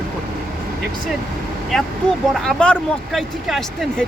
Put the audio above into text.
করতে। দেখছেন এত বড়, আবার মক্কায় থেকে আসতেন।